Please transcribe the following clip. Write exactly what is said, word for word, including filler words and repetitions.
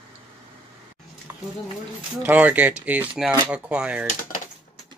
So then where did it go? Target is now acquired.